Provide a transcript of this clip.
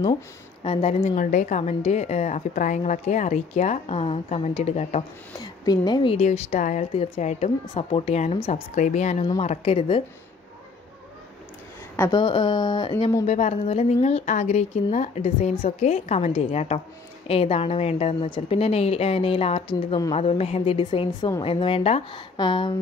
എന്തായാലും നിങ്ങളുടെ കമൻറ്റ് അഭിപ്രായങ്ങളൊക്കെ അറിയിക്കുക, കമൻറ്റ് ഇടുക കേട്ടോ. പിന്നെ വീഡിയോ ഇഷ്ടമായാൽ തീർച്ചയായിട്ടും സപ്പോർട്ട് ചെയ്യാനും സബ്സ്ക്രൈബ് ചെയ്യാനൊന്നും മറക്കരുത്. അപ്പോൾ ഞാൻ മുമ്പേ പറഞ്ഞതുപോലെ നിങ്ങൾ ആഗ്രഹിക്കുന്ന ഡിസൈൻസൊക്കെ കമൻറ്റ് ചെയ്യുക കേട്ടോ, ഏതാണ് വേണ്ടതെന്ന് വെച്ചാൽ. പിന്നെ നെയിൽ ആർട്ടിന്റെതും അതുപോലെ മെഹന്തി ഡിസൈൻസും എന്ന് വേണ്ട.